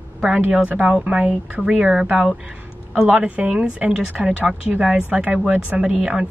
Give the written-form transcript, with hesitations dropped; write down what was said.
brand deals, about my career, about a lot of things, and just kind of talk to you guys like I would somebody on